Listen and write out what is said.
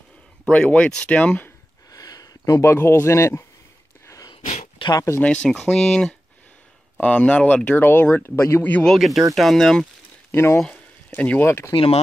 Bright white stem, no bug holes in it. Top is nice and clean. Not a lot of dirt all over it, but you will get dirt on them, you know, and you will have to clean them